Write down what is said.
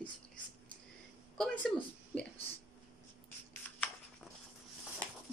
Soles. Comencemos, veamos.